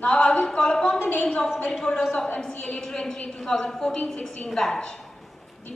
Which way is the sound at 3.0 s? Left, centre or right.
Centre.